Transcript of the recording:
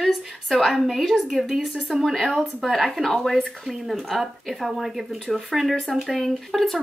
So I may just give these to someone else, but I can always clean them up if I want to give them to a friend or something. But it's a